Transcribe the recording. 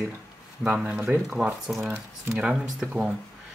Данная модель кварцевая с минеральным стеклом.